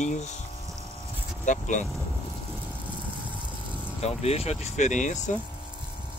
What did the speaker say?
Da planta. Então vejam a diferença.